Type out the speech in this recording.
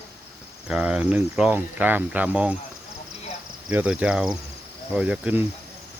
กาหนึ่งกล้องตามมอง เดี๋ยวตัวเจ้า เราจะขึ้น